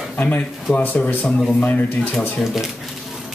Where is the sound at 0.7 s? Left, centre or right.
Left.